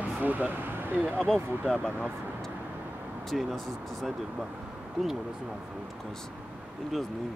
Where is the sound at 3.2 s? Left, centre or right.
Centre.